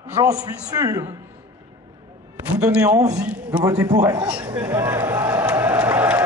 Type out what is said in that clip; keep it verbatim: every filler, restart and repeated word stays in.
J'en suis sûr, vous donner envie de voter pour elle.